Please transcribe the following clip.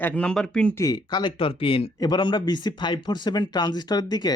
1 নম্বর পিনটি collector pin. এবার আমরা BC547 ট্রানজিস্টরের দিকে